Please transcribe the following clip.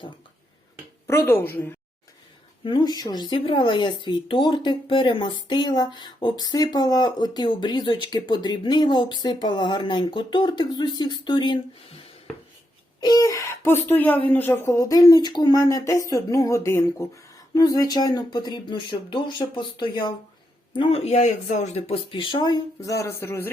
Так, продовжую. Ну що ж, зібрала я свій тортик, перемастила, обсипала оті обрізочки, подрібнила, обсипала гарненько тортик з усіх сторін. І постояв він уже в холодильничку у мене десь одну годинку. Ну, звичайно, потрібно, щоб довше постояв. Ну, я, як завжди, поспішаю. Зараз розріжу.